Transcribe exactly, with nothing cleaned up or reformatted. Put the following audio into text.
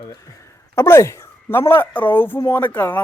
അപ്പോളേ നമ്മളെ റൌഫ് മോനെ കാണാൻ.